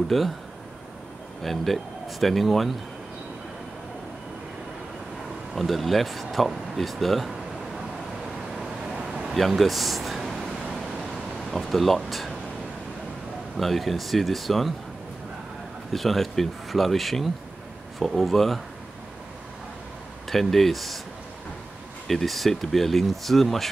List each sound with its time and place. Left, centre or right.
0.1 s speech: centre
1.4 s speech: centre
5.5 s speech: centre
9.3 s a sound: centre
11.5 s speech: centre
13.6 s speech: centre
15.9 s speech: centre
20.2 s speech: centre
22.0 s speech: centre